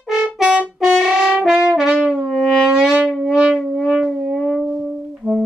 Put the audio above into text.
(no speech)